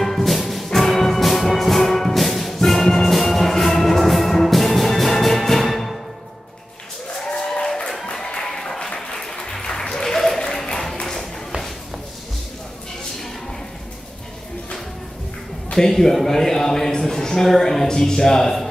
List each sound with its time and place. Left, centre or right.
0.0 s music: centre
7.2 s a sound: centre
7.6 s music: centre
8.4 s applause: centre
15.7 s a man's voice: centre